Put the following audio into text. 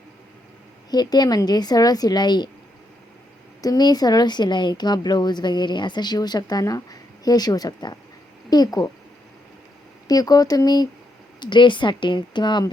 हे ते म्हणजे सरळ शिलाई. तुम्ही सरळ शिलाई किंवा ब्लाऊज वगैरे असं शिवू शकता ना, हे शिवू शकता. पिको तुम्ही ड्रेससाठी किंवा.